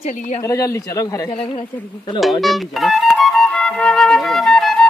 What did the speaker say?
चलिए। चलो जल्दी चलो घरे। चलो घरे चलिए। चलो आओ जल्दी चलो।